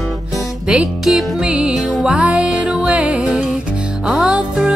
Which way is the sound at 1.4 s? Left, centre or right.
Right.